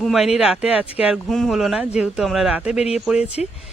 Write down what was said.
ঘুমাইনি রাতে, আজকে আর ঘুম হলো না, যেহেতু আমরা রাতে বেরিয়ে পড়েছি।